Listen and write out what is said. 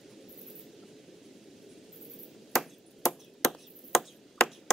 (no speech)